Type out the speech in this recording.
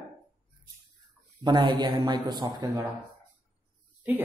बनाया गया है माइक्रोसॉफ्ट के द्वारा, ठीक है।